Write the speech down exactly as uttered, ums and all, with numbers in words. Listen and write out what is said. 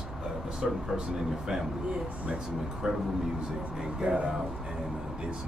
A, a certain person in your family Yes. made some incredible music and got out and uh, did some.